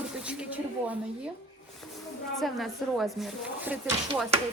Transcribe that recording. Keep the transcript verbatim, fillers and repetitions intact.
Курточки червоної. Це в нас розмір тридцять шість.